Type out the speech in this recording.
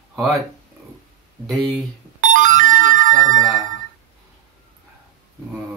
Hooid, dei officer ba la.